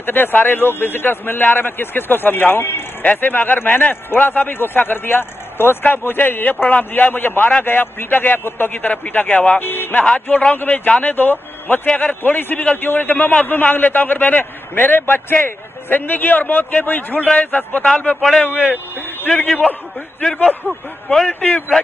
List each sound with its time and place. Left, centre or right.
0.0 s a man's voice: left
8.9 s speech: left
9.6 s a man's voice: left
12.2 s a man's voice: left
17.8 s speech: centre
21.3 s speech: centre